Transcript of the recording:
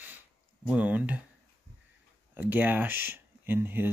wound, a gash in his